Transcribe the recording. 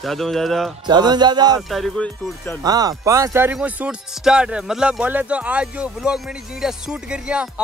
ज्यादा में ज्यादा। ज्यादा में ज्यादा। 5 तारीख को शूट चालू। हाँ, 5 तारीख को शूट स्टार्ट है। मतलब बोले तो आज जो व्लॉग में जींगड़िया शूट कर रिया,